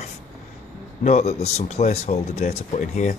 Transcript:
Note that there's some placeholder data put in here.